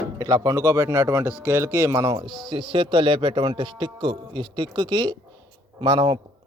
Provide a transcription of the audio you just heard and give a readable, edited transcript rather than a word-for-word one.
ఇట్లా పండుకోబెట్టినటువంటి స్కేల్కి మనం చేత్తో లేపేటువంటి స్టిక్, ఈ స్టిక్కి మనం.